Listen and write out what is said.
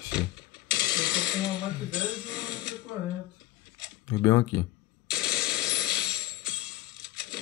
Eu tô com uma Mac 10 e uma MP40. Derrubei um aqui.